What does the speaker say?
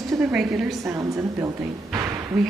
To the regular sounds in a building, we